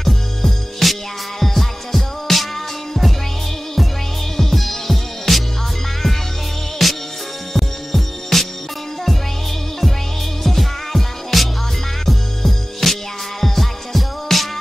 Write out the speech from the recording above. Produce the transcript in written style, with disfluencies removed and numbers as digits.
I like to go out in the rain, rain on my face. In the rain, rain to hide my pain on my. I like to go out.